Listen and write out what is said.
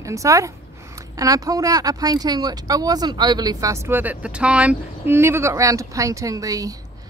Inside. And I pulled out a painting which I wasn't overly fussed with at the time. Never got round to painting the